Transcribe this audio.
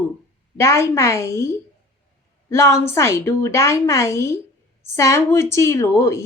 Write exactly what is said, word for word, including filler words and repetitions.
ได้ไหม ลองใส่ดูได้ไหม စမ်းဝတ်ကြည့်လို့။